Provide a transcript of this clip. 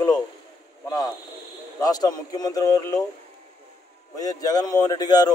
మన రాష్ట్ర ముఖ్యమంత్రి వర్యులు వైఎస్ జగన్మోహన్ రెడ్డి గారు.